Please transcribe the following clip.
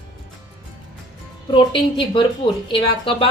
પ્રોટીનથી ભરપૂર એવા કબાબ.